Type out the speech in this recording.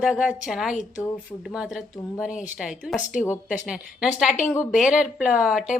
ಹೋದಾಗ ಚೆನ್ನಾಗಿತ್ತು. ಫುಡ್ ಮಾತ್ರ ತುಂಬಾ ಇಷ್ಟ ಆಯಿತು. ಫಸ್ಟಿಗೆ ಹೋದ ತಕ್ಷಣ ನಾನು ಸ್ಟಾರ್ಟಿಂಗು ಬೇರೆ.